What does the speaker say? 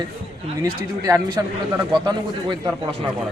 ইনস্টিটিউটে অ্যাডমিশন করে তারা গতানুগতিক ওয়েতে তারা পড়াশোনা করে।